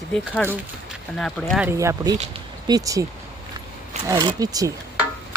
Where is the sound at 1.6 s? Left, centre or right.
Centre.